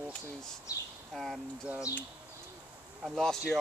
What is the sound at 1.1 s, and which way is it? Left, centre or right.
Speech, centre.